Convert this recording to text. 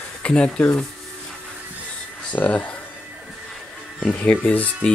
Connector. So, and here is the